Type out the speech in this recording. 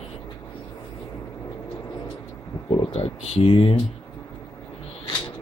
Vou colocar aqui.